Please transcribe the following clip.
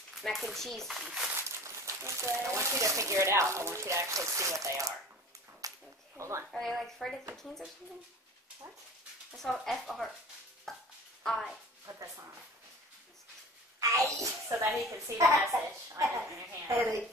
Mac and cheese cheese. I want you to figure it out. I want you to actually see what they are. Okay. Hold on. Are they like Friday the 13th or something? What? I saw F-R-I. Put this on. So that he can see the message on your hand.